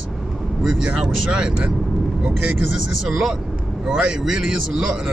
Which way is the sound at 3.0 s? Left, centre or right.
Centre.